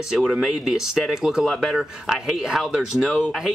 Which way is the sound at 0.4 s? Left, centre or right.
Centre.